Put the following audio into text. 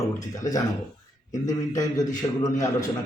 পরবর্তীকালে জানাবো। In the mean time যদি সেগুলো নিয়ে আলোচনা।